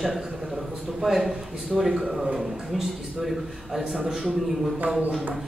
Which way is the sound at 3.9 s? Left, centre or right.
Centre.